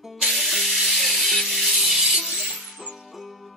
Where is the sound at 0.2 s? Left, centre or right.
Centre.